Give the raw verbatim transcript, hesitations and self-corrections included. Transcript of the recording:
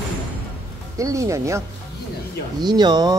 일, 이 년이요? 이 년. 이 년.